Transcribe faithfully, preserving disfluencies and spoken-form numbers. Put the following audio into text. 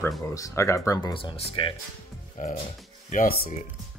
Brembos. I got Brembos on the scat. Uh, y'all see it.